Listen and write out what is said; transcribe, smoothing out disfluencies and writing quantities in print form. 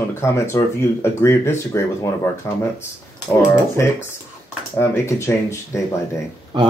In the comments, or if you agree or disagree with one of our comments or our picks, it can change day by day.